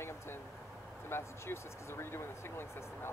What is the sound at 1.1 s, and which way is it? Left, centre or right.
Speech, left.